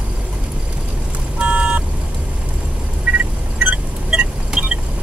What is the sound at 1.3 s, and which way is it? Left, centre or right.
Vehicle, right.